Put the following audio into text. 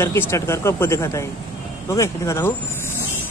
करके स्टार्ट करके आपको दिखाता है। ओके, दिखाता हूँ।